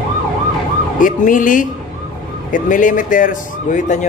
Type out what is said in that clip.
8 millimeters, guhitan nyo.